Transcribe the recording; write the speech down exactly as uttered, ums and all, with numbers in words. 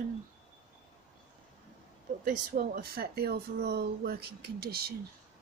But this won't affect the overall working condition.